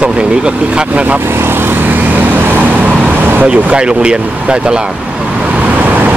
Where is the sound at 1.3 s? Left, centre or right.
Right.